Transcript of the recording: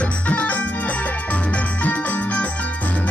(no speech)